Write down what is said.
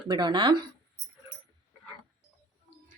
ಬಿಡೋಣ.